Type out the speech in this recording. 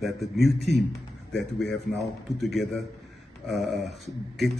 That the new team that we have now put together get